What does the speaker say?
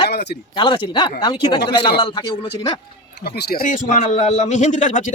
আলাদা চেরি। আলাদা চেরি না? আমি ক্ষীর গাছ লাল লাল থাকে, ওগুলো চেরি না? টক মিষ্টি আছে। আরে সুবহানাল্লাহ, আল্লাহ, মেহেন্দির গাছ ভাবছি।